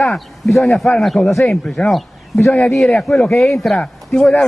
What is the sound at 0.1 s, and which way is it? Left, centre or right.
Speech, centre.